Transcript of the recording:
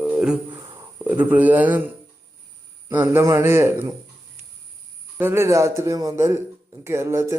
ഒരു പ്രകാരം നല്ല മഴയായിരുന്നു. ഇന്നലെ രാത്രി മുതൽ കേരളത്തിൽ.